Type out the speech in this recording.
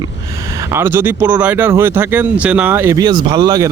আর যদি pro rider হয়ে থাকেন যে না এবিএস ভাল লাগে।